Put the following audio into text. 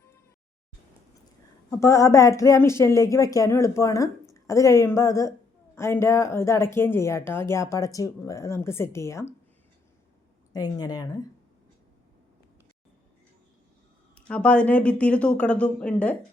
അപ്പോൾ ആ ബാറ്ററി ആ മെഷീനിലേക്ക് വെക്കാനും എളുപ്പമാണ്. അത് കഴിയുമ്പോൾ അത് അതിന്റെ ഇത് അടയ്ക്കുകയും ചെയ്യാം കേട്ടോ. ആ ഗ്യാപ്പ് അടച്ച് നമുക്ക് സെറ്റ് ചെയ്യാം. എങ്ങനെയാണ്. അപ്പോൾ അതിന് ഭിത്തിയിൽ തൂക്കണതും ഉണ്ട്.